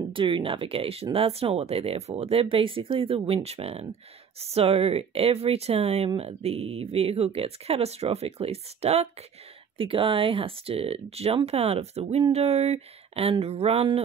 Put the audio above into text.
do navigation. That's not what they're there for. They're basically the winchman. So every time the vehicle gets catastrophically stuck, the guy has to jump out of the window and run